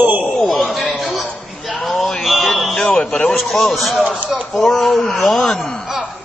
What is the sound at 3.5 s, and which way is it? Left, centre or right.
A man's voice, centre.